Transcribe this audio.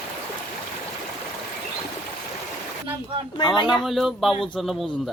আমার নাম হলো বাবুল চন্দ্র মজুমদার।